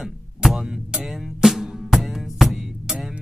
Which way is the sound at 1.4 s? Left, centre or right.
Centre.